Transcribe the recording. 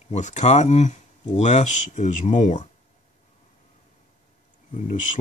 With cotton, less is more. And just